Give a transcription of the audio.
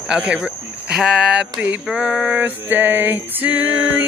Okay, happy birthday to